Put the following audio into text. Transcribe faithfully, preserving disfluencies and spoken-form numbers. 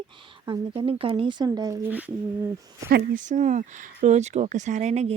అందుకని కనీసం డైలీ కనీసం రోజుకి ఒకసారైనా.